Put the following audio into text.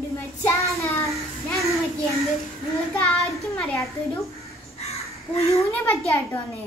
My channel. ഞാൻ ഇന്ന് പറ്റിയത് നിങ്ങൾക്ക് ആർക്കും അറിയാത്തൊരു പുഴുവിനെ പറ്റിയാട്ടോ.